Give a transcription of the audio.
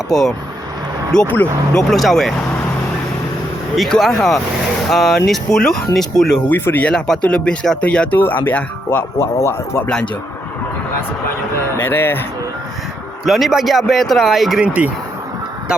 Apa? 20, 20 cawan. Ikut ah. Ha. Ni 10, ni 10. We free je lah. Lepas tu lebih 100 ya tu ambil ah, wak belanja. Terima kasih banyak. Beres. Lah ni bagi abang try green tea. Tak.